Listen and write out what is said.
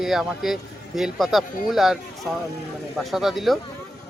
আমাকে বেলপাতা ফুল আর মানে বাসাতা দিল।